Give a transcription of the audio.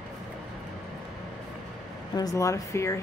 And there's a lot of fear.